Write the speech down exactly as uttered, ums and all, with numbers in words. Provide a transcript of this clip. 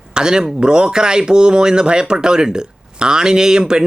അതിന് ബ്രോക്കറായി പോകുമോ എന്ന് ഭയപ്പെട്ടവരുണ്ട്. ആണിനെയും പെണ്ണിനെയും.